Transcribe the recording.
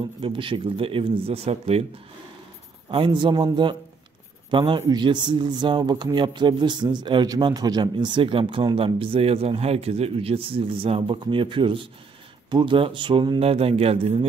Ve bu şekilde evinizde saklayın. Aynı zamanda bana ücretsiz yıldızname bakımı yaptırabilirsiniz. Ercüment Hocam Instagram kanalından bize yazan herkese ücretsiz yıldızname bakımı yapıyoruz. Burada sorunun nereden geldiğini,